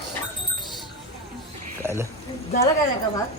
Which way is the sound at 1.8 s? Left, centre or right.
Centre.